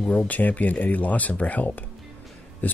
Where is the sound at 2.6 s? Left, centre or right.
Left.